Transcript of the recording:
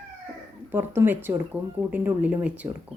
പുറത്തും വെച്ച് കൊടുക്കും, കൂട്ടിന്റെ ഉള്ളിലും വെച്ച് കൊടുക്കും.